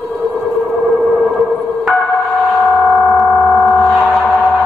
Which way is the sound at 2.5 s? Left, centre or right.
Centre.